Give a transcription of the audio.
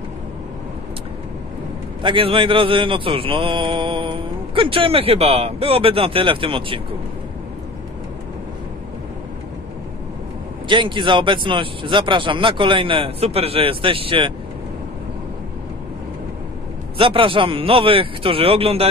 Tak więc, moi drodzy, no cóż, no kończymy chyba. Byłoby na tyle w tym odcinku. Dzięki za obecność. Zapraszam na kolejne. Super, że jesteście. Zapraszam nowych, którzy oglądają.